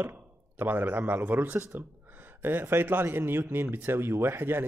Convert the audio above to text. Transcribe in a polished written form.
طبعا أنا بتعامل مع ال overall system، فيطلع لي ان U 2 بتساوي U 1، يعني.